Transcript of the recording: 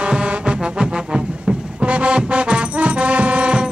(no speech)